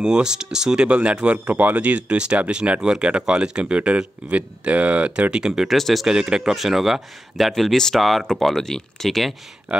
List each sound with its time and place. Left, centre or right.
0.0 s speech: centre
0.8 s speech: right
1.5 s speech: right
5.3 s speech: centre
5.7 s speech: centre
6.0 s speech: centre
6.5 s speech: centre